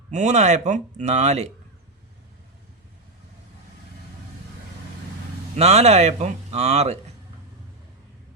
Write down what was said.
മൂന്നായപ്പം 4, നാലായപ്പം 6.